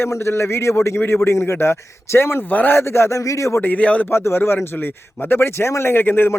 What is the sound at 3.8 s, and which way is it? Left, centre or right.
Speech, left.